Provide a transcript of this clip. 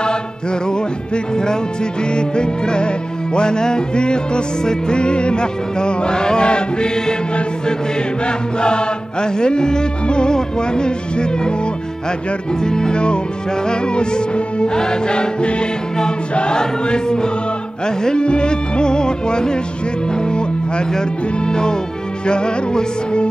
تروح فكرة وتجي فكرة، وأنا في قصتي محتار، وأنا في قصتي محتار. أهل دموع ومش دموع، هجرت النوم شهر واسبوع، هجرت النوم شهر واسبوع. أهل دموع ومش دموع، هجرت النوم شهر واسبوع.